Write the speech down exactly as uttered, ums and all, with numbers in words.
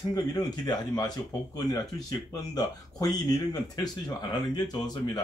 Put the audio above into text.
현금 이런 건 기대하지 마시고 복권이나 주식, 펀드, 코인 이런 건 될 수 있으면 안 하는 게 좋습니다.